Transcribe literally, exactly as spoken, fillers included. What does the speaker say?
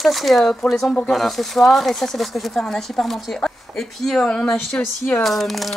Ça c'est euh, pour les hamburgers Voilà. de ce soir et ça c'est parce que je vais faire un hachis parmentier. Et puis euh, on a acheté aussi euh,